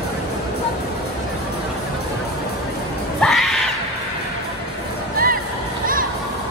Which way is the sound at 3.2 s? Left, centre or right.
Centre.